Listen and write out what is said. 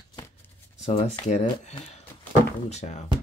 So let's get it. Ooh, child.